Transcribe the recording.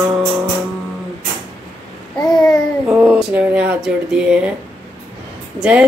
ओ उसने मैंने हाथ जोड़ दिए हैं। जय।